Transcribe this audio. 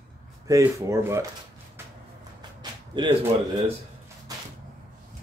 pay for, but it is what it is.